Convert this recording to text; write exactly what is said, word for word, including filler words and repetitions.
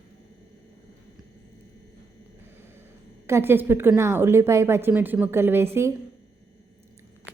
Cut చేసి పెట్టుకున్న ఉల్లిపాయ, పచ్చిమిర్చి ముక్కలు వేసి.